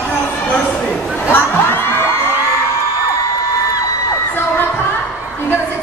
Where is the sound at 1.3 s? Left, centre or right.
Left.